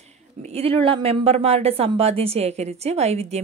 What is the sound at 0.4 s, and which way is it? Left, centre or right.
Speech, right.